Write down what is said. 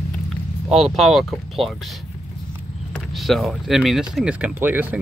All the power plugs. So, I mean, this thing is complete. This thing